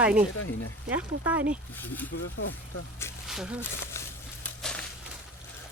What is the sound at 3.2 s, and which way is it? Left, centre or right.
Speech, centre.